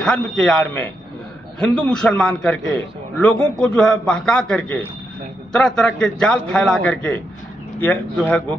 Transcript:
धर्म के आड़ में हिंदू मुसलमान करके लोगों को जो है बहका करके तरह तरह के जाल फैला करके ये जो है।